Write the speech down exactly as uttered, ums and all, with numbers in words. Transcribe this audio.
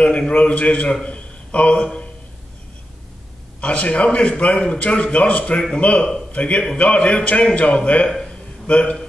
And roses or all. I said, I'm just bringing them to church. God will straighten them up. If they get with God, He'll change all that. But